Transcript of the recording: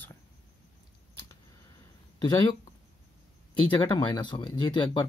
হয়। তো যাই হোক, এই জায়গাটা মাইনাস হবে, যেহেতু একবার।